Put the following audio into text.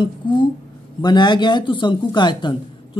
शंकु बनाया गया है, तो शंकु का आयतन, तो